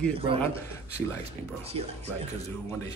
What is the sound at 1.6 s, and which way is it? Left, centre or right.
Speech, centre.